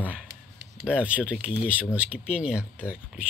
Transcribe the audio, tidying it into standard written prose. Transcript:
Да, все-таки есть у нас кипение. Так, включаем.